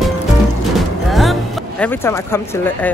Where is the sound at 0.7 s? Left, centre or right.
Centre.